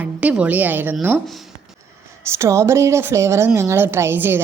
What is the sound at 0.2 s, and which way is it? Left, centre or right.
Speech, centre.